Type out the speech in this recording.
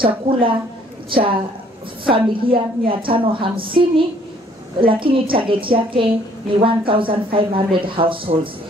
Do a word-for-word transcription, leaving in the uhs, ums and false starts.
Chakula cha familia mia tano hamsini, lakini target yake ni one thousand five hundred households.